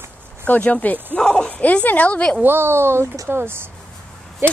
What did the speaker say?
Go jump it. No. It is an elevator. Whoa, look at those.